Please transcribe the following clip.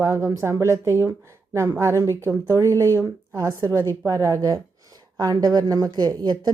வாங்கும் சம்பளத்தையும் நாம் ஆரம்பிக்கும் தொழிலையும் ஆசிர்வதிப்பாராக. ஆண்டவர் நமக்கு எத்தனை